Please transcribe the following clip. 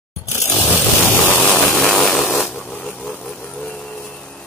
(no speech)